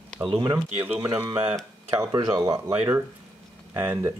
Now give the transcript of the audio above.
Aluminum. The aluminum calipers are a lot lighter and